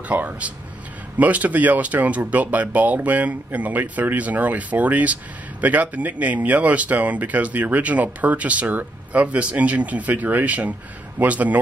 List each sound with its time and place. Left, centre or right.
0.1 s speech: right